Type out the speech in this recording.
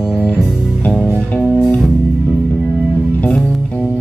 (no speech)